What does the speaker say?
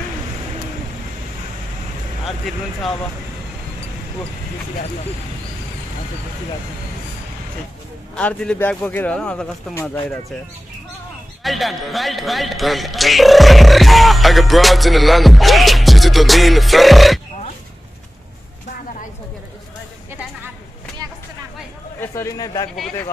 आरती रुन्छ अब। ऊ खुसिरहेको छ, आरती खुसिरहेको छ। आरतीले ब्याग बोकेर होला, मलाई त कस्तो मजा आइरहेको छ। I got broads in Atlanta, just to lean the family. यसरी नै ब्याग बोक्दै।